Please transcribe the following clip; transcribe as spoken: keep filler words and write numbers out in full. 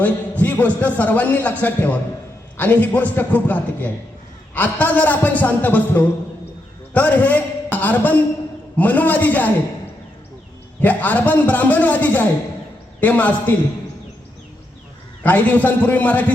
ही गोष्ट सर्वांनी लक्षात ठेवावी आणि ही गोष्ट खूप घातकी आहे. आता जर आपण शांत बसलो तर हे अर्बन मनुवादी जे आहेत, हे अर्बन ब्राह्मणवादी जे आहेत, ते माजतील. काही दिवसांपूर्वी मराठी.